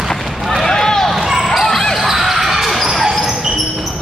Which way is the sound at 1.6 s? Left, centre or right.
Centre.